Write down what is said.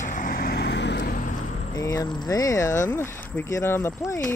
And then we get on the plane.